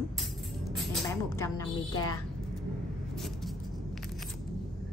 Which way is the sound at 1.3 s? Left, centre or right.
Centre.